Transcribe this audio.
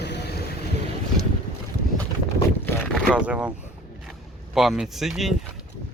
Так, показую вам пам'ять сидінь.